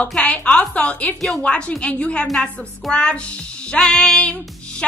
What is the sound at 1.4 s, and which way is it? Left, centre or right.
Speech, centre.